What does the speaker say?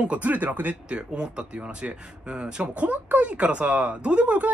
なんかずれてなくねって思ったっていう話。うん、しかも細かいからさ、どうでもよくない？